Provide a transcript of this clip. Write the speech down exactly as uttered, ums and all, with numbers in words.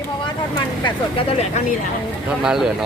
เพราะว่าทอดมันแบบสดก็จะเหลือเท่านี้แล้ว ทอดมันเหลือ